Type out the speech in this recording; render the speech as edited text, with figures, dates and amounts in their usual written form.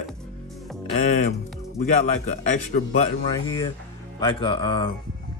And we got like an extra button right here, like a